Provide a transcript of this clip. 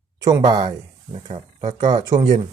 ช่วงบ่ายนะครับ แล้วก็ช่วงเย็น